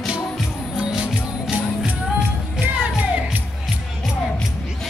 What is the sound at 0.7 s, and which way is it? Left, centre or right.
Music, centre.